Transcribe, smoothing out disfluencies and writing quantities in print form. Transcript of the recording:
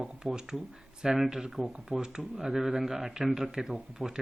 ఒక పోస్టు, శానిటరీకి ఒక పోస్టు, అదేవిధంగా అటెండర్కి అయితే ఒక పోస్ట్.